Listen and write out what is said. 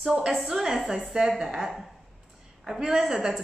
So as soon as I said that, I realized that that's a